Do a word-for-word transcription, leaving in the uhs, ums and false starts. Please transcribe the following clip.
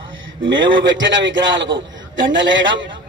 మేము పెట్టిన విగ్రహాలకు దండలేయడం.